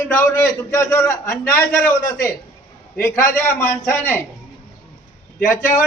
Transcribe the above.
राहू नये. तुमच्या जर अन्याय जर होत असेल एखाद्या माणसाने त्याच्यावर.